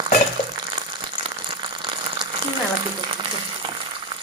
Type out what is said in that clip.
ഒന്ന് ഇളക്കി കൊടുക്കാം.